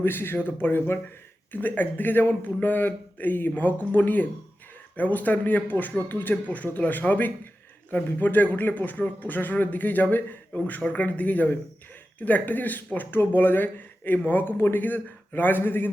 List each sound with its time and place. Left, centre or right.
0.0 s a man's voice: left